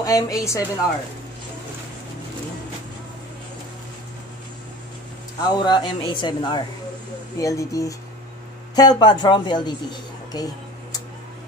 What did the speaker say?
MA7R. Okay. Aura MA7R. PLDT. Telpad from PLDT. Okay.